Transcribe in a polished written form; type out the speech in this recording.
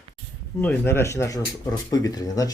Ну і нарешті наше розповітрення. Значить,